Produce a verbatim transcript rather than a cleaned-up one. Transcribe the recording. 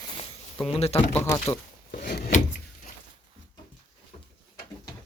Тому не так багато.